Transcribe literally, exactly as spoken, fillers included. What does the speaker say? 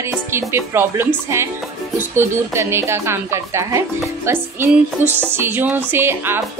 Skin पे problems हैं उसको दूर करने का काम करता है। बस इन कुछ चीज़ों से आप।